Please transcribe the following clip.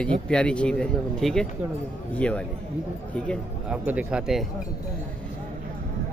जी प्यारी चीज़ है, ठीक है, ये वाली, ठीक है, आपको दिखाते हैं।